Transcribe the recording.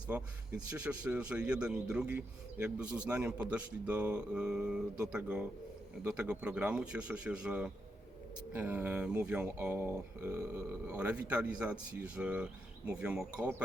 Więc cieszę się, że jeden i drugi jakby z uznaniem podeszli do tego programu. Cieszę się, że mówią o rewitalizacji, że mówią o